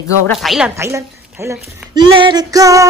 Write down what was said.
Go ra, thảy lên, thảy lên, thảy lên. Let it go.